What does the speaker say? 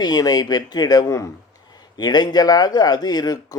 பெற்றிடவும் இடைஞ்சலாக அது இருக்கும்.